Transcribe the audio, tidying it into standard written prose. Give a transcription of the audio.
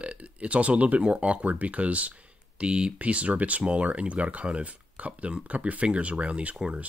It's also a little bit more awkward because the pieces are a bit smaller and you've got to kind of cup your fingers around these corners.